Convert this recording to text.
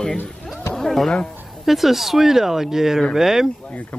Oh no. It's a sweet alligator, babe.